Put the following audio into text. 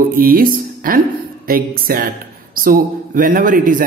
Is an exact. So whenever it is